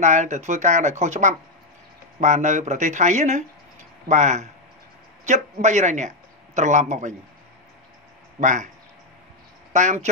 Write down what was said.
ដែលទៅធ្វើការដោយខុសច្បាប់ បាទ នៅប្រទេសថៃណា បាទ ជិត300នាក់ត្រឡប់មកវិញ បាទ តាម។